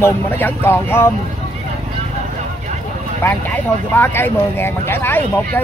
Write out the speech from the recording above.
Mùng mà nó vẫn còn thơm. Bàn chải thường thì 3 cây 10 ngàn, bàn chải thái thì 1 cây.